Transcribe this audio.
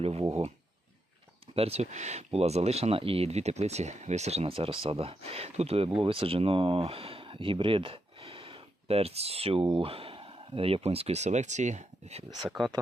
Польового перцю була залишена і дві теплиці висаджена ця розсада. Тут було висаджено гібрид перцю японської селекції Саката.